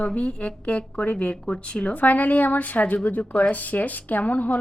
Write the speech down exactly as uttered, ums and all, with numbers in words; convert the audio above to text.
সবই এক এক করে বের করছিল। ফাইনালি আমার সাজুগুজু করা শেষ। কেমন হলো?